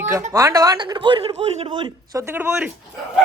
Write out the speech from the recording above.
വേണ്ട വേണ്ട, ഇങ്ങോട്ട് പോര്, ഇങ്ങോട്ട് പോര്, ഇങ്ങോട്ട് പോര്, സ്വത്ത് ഇങ്ങോട്ട് പോര്.